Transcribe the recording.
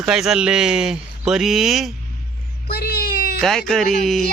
काय चाललंय परी? परी. काय करी?